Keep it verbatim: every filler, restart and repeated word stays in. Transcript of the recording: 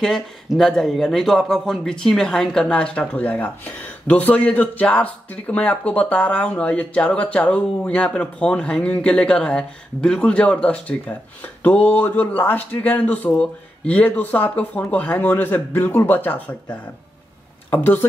न जाइएगा, नहीं तो आपका फ़ोन बीच ही में हैंग करना स्टार्ट हो जाएगा। दोस्तों ये जो चार ट्रिक मैं आपको बता रहा हूँ ना, ये चारों का चारों यहाँ पे ना फ़ोन हैंगिंग के लेकर है, बिल्कुल ज़बरदस्त ट्रिक है। तो जो लास्ट ट्रिक है ना दोस्तों, ये दोस्तों आपके फ़ोन को हैंग होने से बिल्कुल बचा सकता है। अब दोस्तों।